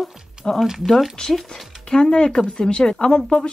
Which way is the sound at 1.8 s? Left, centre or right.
Centre.